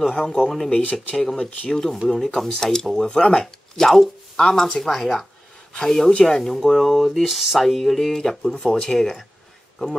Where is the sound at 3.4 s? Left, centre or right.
Centre.